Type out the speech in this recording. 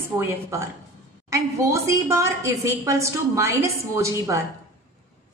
OF bar. And OC bar is equals to minus OG bar.